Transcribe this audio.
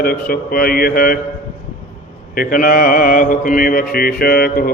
دکھ سکھ پائیے۔ اکنا حکمی بخشش۔